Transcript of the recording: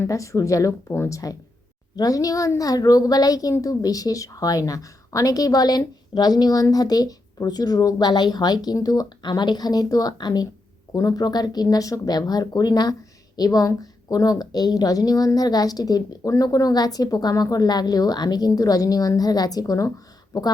সূর্যালোক পৌঁছায়। রজনীগন্ধার রোগবালাই কিন্তু বিশেষ হয় না। অনেকেই বলেন রজনীগন্ধাতে প্রচুর রোগবালাই হয়, কিন্তু আমার এখানে তো আমি কোনো প্রকার কীটনাশক ব্যবহার করি না এবং কোনো এই রজনীগন্ধার গাছটিতে অন্য কোনো গাছে পোকামাকড় লাগলেও আমি কিন্তু রজনীগন্ধার গাছে কোনো পোকা।